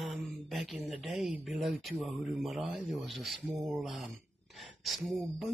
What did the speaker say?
Back in the day, below Tuahuru Marae, there was a small boat.